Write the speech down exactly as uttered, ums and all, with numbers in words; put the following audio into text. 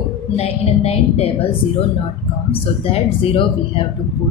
In a nine table zero not come, so that zero we have to put.